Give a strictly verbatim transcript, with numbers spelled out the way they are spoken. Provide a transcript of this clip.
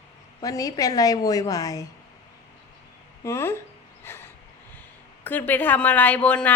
วันนี้เป็นไรโวยวาย หืม ขึ้นไปทำอะไรบน